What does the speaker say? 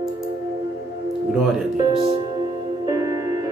Glória a Deus.